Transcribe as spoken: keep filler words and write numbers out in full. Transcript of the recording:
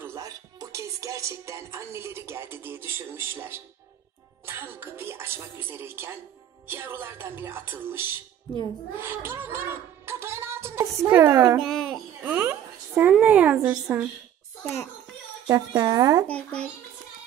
Yavrular bu kez gerçekten anneleri geldi diye düşünmüşler. Tam kapıyı açmak üzereyken yavrulardan biri atılmış. Yes. Durun durun, kapının altında. Aşkım. Sən nə yazırsan? Dəftər.